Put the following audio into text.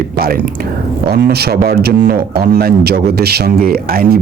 পারেন। অন্য সবার জন্য অনলাইন জগতের সঙ্গে আইনি।